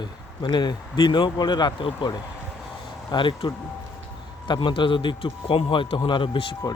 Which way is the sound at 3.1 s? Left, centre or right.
Left.